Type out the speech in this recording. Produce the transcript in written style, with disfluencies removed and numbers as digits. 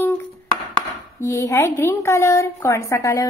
ये है green colour. कौन सा कलर?